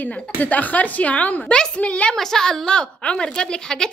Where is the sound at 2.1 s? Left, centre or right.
Centre.